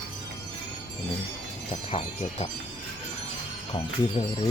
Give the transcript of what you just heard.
อันนี้จะขายเกี่ยวกับ ของที่ระลึก